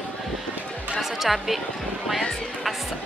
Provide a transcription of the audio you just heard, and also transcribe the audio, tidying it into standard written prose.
Rasa cabe lumayan sih, asam.